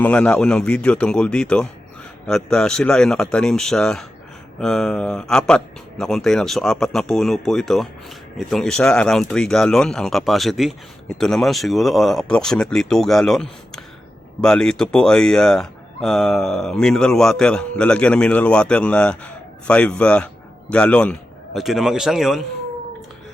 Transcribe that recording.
Mga naunang video tungkol dito at sila ay nakatanim sa apat na container. So apat na puno po ito. Itong isa around 3 gallon ang capacity. Ito naman siguro approximately 2 gallon. Bali ito po ay mineral water, lalagyan ng mineral water na 5 gallon. At yun namang isang yon.